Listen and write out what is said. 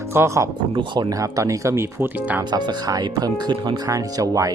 ก็ขอบคุณทุกคนนะครับ ตอนนี้ก็มีผู้ติดตาม Subscribe เพิ่มขึ้นค่อนข้างที่จะไว